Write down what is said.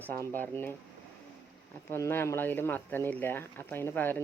സാമ്പാറിന്. അപ്പോൾ ഒന്ന് നമ്മളതിൽ മത്തനില്ല. അപ്പം അതിന് പകരം.